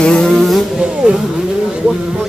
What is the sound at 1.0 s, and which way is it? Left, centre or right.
Speech, centre.